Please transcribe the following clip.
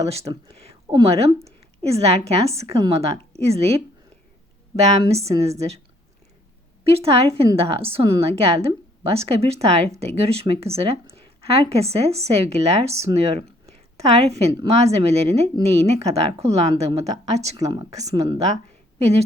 Çalıştım. Umarım izlerken sıkılmadan izleyip beğenmişsinizdir. Bir tarifin daha sonuna geldim. Başka bir tarifte görüşmek üzere. Herkese sevgiler sunuyorum. Tarifin malzemelerini neyi ne kadar kullandığımı da açıklama kısmında belirtiyorum.